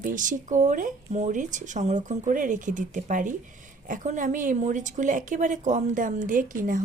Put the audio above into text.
বেশি করে মরিচ সংরক্ষণ করে রেখে দিতে পারি। এখন আমি এই মরিচগুলো একেবারে কম দাম দিয়ে কিনা।